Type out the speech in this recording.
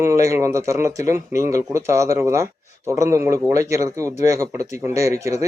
சூழ்நிலைகள் வந்த தருணத்திலும் நீங்கள் கொடுத்த ஆதரவு தான் தொடர்ந்து உங்களுக்கு உழைக்கிறதுக்கு உத்வேகப்படுத்தி கொண்டே இருக்கிறது.